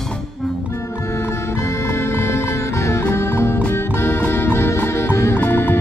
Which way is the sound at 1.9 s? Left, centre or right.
Left.